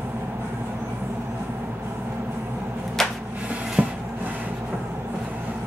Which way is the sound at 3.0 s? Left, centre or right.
Centre.